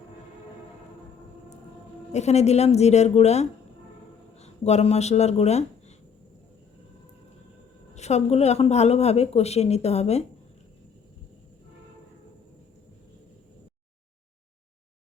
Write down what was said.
এখানে দিলাম জিরার গুঁড়া, গরম মশলার গুঁড়া। সবগুলো এখন ভালোভাবে কষিয়ে নিতে হবে।